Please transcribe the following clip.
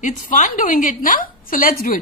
It's fun doing it, na? So let's do it.